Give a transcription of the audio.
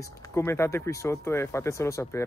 Commentate qui sotto e fatecelo sapere.